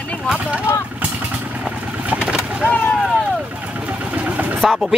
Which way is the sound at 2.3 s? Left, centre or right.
Right.